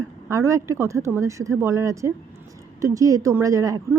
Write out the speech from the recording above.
আরও একটা কথা তোমাদের সাথে বলার আছে, তো যে তোমরা যারা এখনও